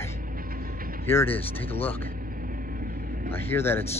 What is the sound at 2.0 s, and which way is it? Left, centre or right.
Vehicle, right.